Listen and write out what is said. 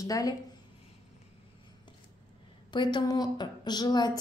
Ждали. Поэтому желать.